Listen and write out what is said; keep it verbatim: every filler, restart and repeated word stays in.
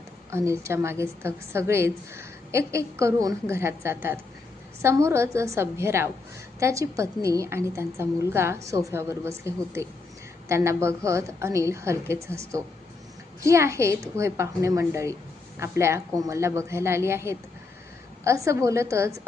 अनिलच्या मागेच सगळेच एक एक करून घरात जातात. समोरच सभ्यराव, त्याची पत्नी आणि त्यांचा मुलगा सोफ्यावर बसले होते. त्यांना बघत अनिल हलकेच हसतो. ही आहेत व्हय पाहुणे मंडळी, आपल्या कोमलला बघायला आली आहेत. असं बोलतच.